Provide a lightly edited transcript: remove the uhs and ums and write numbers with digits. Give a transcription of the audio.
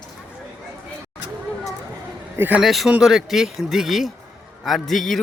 এখানে সুন্দর একটি দিঘি, আর দিঘির।